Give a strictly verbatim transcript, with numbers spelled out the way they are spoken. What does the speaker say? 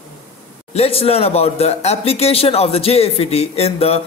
Let's learn about the application of the J F E T in the